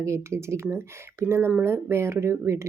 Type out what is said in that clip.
കയറ്റി വെച്ചിരിക്കുന്നത്. പിന്നെ നമ്മൾ വേറൊരു വീട്ടിൽ.